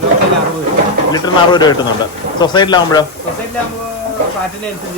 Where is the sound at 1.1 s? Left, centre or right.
Centre.